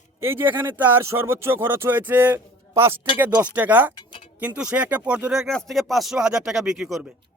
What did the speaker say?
এই যে এখানে তার সর্বোচ্চ খরচ হয়েছে 5 থেকে 10 টাকা, কিন্তু সে একটা পর্যটকের কাছ থেকে 500-1000 টাকা বিক্রি করবে।